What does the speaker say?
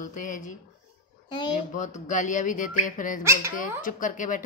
बोलते हैं जी, ये बहुत गालियाँ भी देते हैं फ्रेंड्स, बोलते हैं चुप करके बैठो।